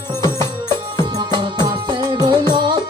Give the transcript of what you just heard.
শঙ্কর দাসে রইল।